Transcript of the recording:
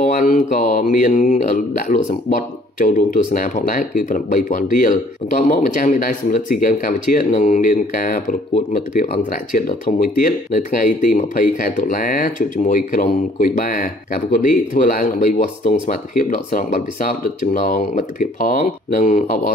000ក៏មានដាក់លក់សំបុត្រចូលរួមទស្សនាផងដែរគឺ8000រៀល។ បន្ទាប់មកម្ចាស់មេដាយសំរឹទ្ធ SEA Games កម្ពុជានឹងមានការប្រកួតមិត្តភាពអន្តរជាតិដ៏ធំមួយទៀតនៅថ្ងៃទី20ខែតុលាជួបជាមួយក្រុមគុយបា។ ការប្រកួតនេះធ្វើឡើងដើម្បីវាស់ស្ទង់សមត្ថភាពដកស្រង់បទពិសោធន៍រឹតចំណងមិត្តភាពផងនិងអបអរ